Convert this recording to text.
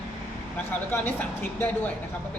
นะครับ แล้วก็นิสสันคลิกได้ด้วยนะครับก็เป็น